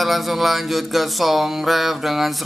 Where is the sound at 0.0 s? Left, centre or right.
Centre.